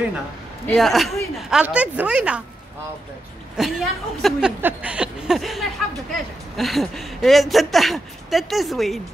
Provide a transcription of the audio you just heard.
Ja. Altijd زوينة. Altijd. En Jan ook زوين. الله يحفظك اجا. تتا زوين.